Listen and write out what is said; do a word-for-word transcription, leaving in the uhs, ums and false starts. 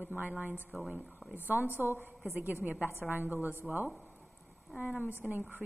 With my lines going horizontal because it gives me a better angle as well. And I'm just gonna increase.